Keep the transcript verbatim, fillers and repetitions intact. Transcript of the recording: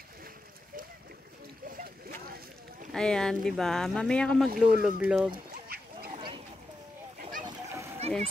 Ayan, di ba? Mamaya ka maglulublob. Ayan.